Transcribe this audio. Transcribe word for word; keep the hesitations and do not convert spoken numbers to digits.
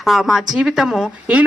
మా జీవితము ఈ.